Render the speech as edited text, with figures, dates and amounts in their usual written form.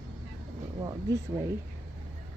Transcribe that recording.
Walk this way.